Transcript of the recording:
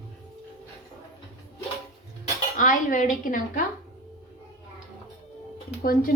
Oil వేడెక్కినాక కొంచెం.